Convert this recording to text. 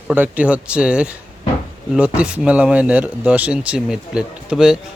প্রোডাক্টটি হচ্ছে লতিফ মেলামাইনের 10 ইঞ্চি meet plate. তবে